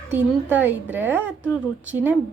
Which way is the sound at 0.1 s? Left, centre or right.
Centre.